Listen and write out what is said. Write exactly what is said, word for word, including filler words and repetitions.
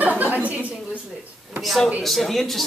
I teach English Lit in the I B. So, so the interesting.